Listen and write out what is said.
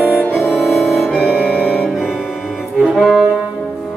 (no speech)